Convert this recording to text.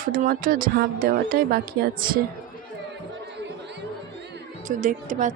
শুধুমাত্র ঝাঁপ দেওয়াটাই বাকি আছে। তো দেখতে পাচ্ছ।